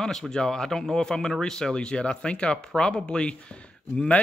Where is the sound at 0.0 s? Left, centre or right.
Centre.